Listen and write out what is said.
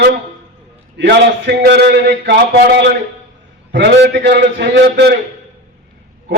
ఇవాళ సింగరేణిని కాపాడాలని, ప్రైవేటీకరణ చేయొద్దని.